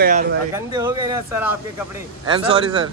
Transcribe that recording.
यार भाई। गंदे हो गए ना सर आपके कपड़े। I am sorry sir.